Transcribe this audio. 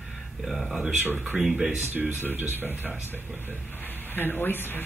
Other sort of cream-based stews that are just fantastic with it. And oysters.